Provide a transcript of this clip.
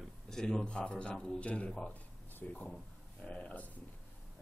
Let's say you want to have, for example, gender equality. It's very common as a thing.